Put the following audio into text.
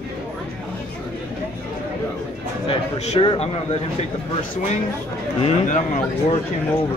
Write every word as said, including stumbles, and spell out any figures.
Hey, for sure, I'm gonna let him take the first swing, and then I'm gonna work him over.